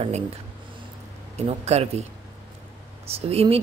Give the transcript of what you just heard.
Turning, curvy. So immediately.